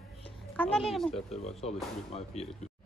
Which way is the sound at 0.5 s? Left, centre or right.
Centre.